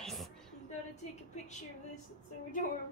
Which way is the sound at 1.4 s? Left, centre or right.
Centre.